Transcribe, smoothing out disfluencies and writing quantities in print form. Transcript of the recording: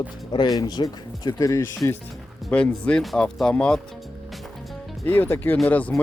Рейнджик 4,6, бензин, автомат. І отакий.